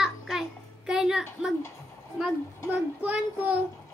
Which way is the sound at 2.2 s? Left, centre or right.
Centre.